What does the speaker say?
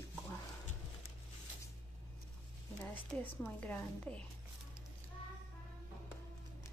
Mira, este es muy grande.